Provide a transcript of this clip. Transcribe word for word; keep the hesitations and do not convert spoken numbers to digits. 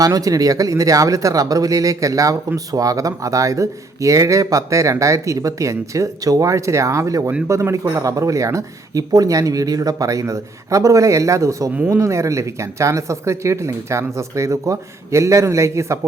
മനോജ് നെടിയാക്കൽ. ഇന്ന് രാവിലത്തെ റബ്ബർ വിലയിലേക്ക് എല്ലാവർക്കും സ്വാഗതം. അതായത് ഏഴ് പത്ത് രണ്ടായിരത്തി ഇരുപത്തി അഞ്ച് ചൊവ്വാഴ്ച രാവിലെ ഒൻപത് മണിക്കുള്ള റബ്ബർ വിലയാണ് ഇപ്പോൾ ഞാൻ ഈ വീഡിയോയിലൂടെ പറയുന്നത്. റബ്ബർ വില എല്ലാ ദിവസവും മൂന്ന് നേരം ലഭിക്കാൻ ചാനൽ സബ്സ്ക്രൈബ് ചെയ്തിട്ടില്ലെങ്കിൽ ചാനൽ സബ്സ്ക്രൈബ് ചെയ്ത് വെക്കുക. എല്ലാവരും ലൈക്ക്, സപ്പോർട്ട്.